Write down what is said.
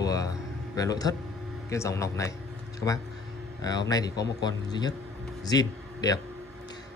Về nội thất cái dòng nọc này các bác. Hôm nay thì có một con duy nhất zin đẹp.